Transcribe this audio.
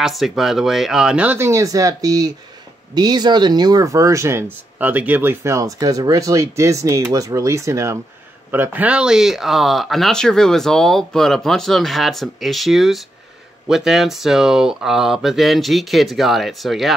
By the way. Another thing is that these are the newer versions of the Ghibli films, because originally Disney was releasing them, but apparently, I'm not sure if it was all, but a bunch of them had some issues with them, so, but then GKIDS got it, so yeah.